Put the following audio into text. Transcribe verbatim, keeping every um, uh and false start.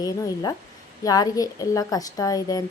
ಏನೂ ಇಲ್ಲ. ಯಾರಿಗೆ ಎಲ್ಲ ಕಷ್ಟ ಇದೆ ಅಂತ.